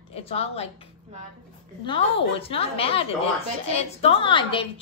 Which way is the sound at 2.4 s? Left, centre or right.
Centre.